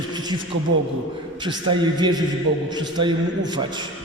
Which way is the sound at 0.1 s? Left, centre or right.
Centre.